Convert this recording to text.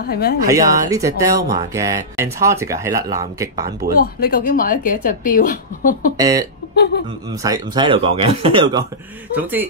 係咩？係啊，呢隻 Delma 嘅 Antarctica 係啦，南極版本。哇！你究竟買咗幾多隻錶？唔使喺度講嘅，喺度講。總之。